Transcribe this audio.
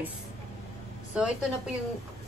So, ito na po yung